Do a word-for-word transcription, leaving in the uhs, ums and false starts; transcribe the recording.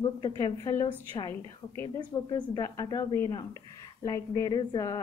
Book, The Creffello's Child. Okay, this book is the other way round. Like there is a